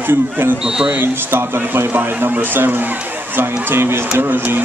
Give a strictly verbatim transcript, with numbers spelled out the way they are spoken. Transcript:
Two, Kenneth McCray, stopped on the play by number seven, Zion Tavius Derogene.